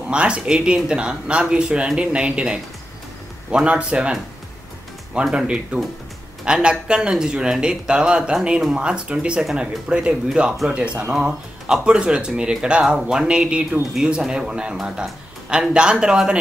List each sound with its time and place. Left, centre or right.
0.1 s speech: centre